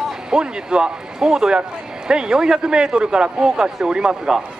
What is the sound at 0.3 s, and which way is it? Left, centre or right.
A man's voice, right.